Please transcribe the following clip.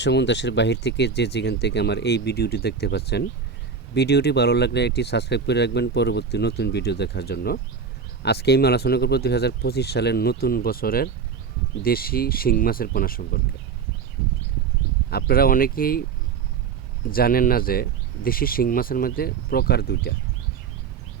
এবং দেশের বাহির থেকে যে যেখান থেকে আমার এই ভিডিওটি দেখতে পাচ্ছেন, ভিডিওটি ভালো লাগলে এটি সাবস্ক্রাইব করে রাখবেন পরবর্তী নতুন ভিডিও দেখার জন্য। আজকে আমি আলোচনা করব 2025 সালের নতুন বছরের দেশি শিং মাছের পোনা সম্পর্কে। আপনারা অনেকেই জানেন না যে দেশি শিং মাছের মধ্যে প্রকার দুইটা।